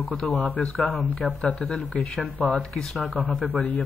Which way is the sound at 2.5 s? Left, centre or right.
Centre.